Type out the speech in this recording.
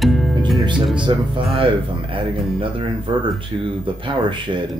Engineer 775, I'm adding another inverter to the Powershed.